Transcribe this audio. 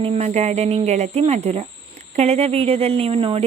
ನಿಮ್ಮ ಗಾರ್ಡನಿಂಗ್ ಗೆಳತಿ ಮಧುರ. ಕಳೆದ ವಿಡಿಯೋದಲ್ಲಿ ನೀವು ನೋಡಿ.